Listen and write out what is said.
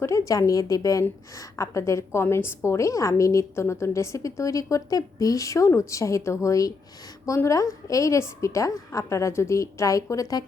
করে জানিয়ে দেবেন। আপনাদের কমেন্টস পড়ে আমি নিত্য নতুন রেসিপি তৈরি করতে ভীষণ উৎসাহিত হই। বন্ধুরা, এই রেসিপিটা আপনারা যদি ট্রাই করে থাকেন।